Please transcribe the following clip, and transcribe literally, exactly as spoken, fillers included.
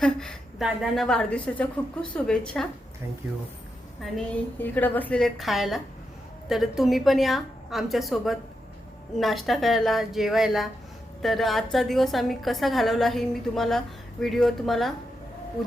दादांना वाढदिवसाच्या खूप खूप शुभेच्छा. Thank you. आणि इकडं बसलेले आहेत खायला, तर तुम्ही पण या आमच्यासोबत नाश्ता करायला, जेवायला. तर आजचा दिवस आम्ही कसा घालवला हे मी तुम्हाला व्हिडिओ तुम्हाला.